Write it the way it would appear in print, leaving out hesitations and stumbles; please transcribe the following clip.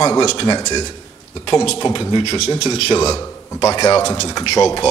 Pipework's connected, the pump's pumping nutrients into the chiller and back out into the control pot.